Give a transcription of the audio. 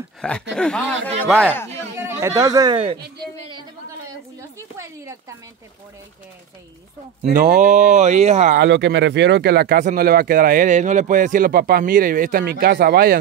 Vaya. Entonces. Es diferente porque lo de Julio sí fue directamente por él que se hizo. No, hija, a lo que me refiero es que la casa no le va a quedar a él. Él no le puede decir a los papás, mire, esta es mi casa, vayan.